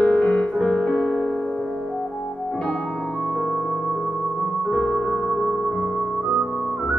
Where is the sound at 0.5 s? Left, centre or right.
Centre.